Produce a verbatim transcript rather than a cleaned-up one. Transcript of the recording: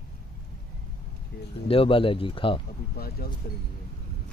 देव बालाजी खाओ। अभी पाँच और करेंगे।